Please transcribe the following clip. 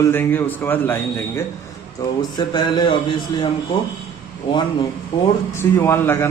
देंगे, उसके बाद लाइन देंगे। तो उससे पहले ऑब्वियसली हमको 1 4 3 1 लगाना।